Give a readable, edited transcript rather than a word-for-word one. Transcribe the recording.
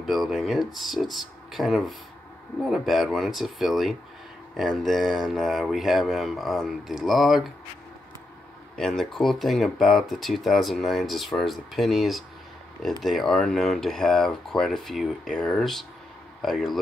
Building. It's kind of not a bad one. It's a filly. And then we have him on the log. And the cool thing about the 2009s as far as the pennies, they are known to have quite a few errors. You're